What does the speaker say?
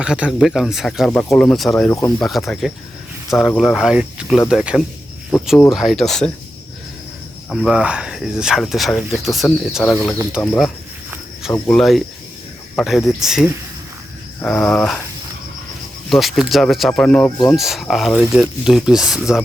বাঁকা থাকবে, কারণ সাকার বা কলমের চারা এরকম বাঁকা থাকে। চারাগুলোর হাইটগুলো দেখেন, প্রচুর হাইট আছে। আমরা এই যে সারিতে সারি দেখতেছেন, এই চারাগুলো কিন্তু আমরা সবগুলাই পাঠিয়ে দিচ্ছি। 10 পিস যাবে চাঁপাইনবাবগঞ্জ, আর এই যে 2 পিস যাবে।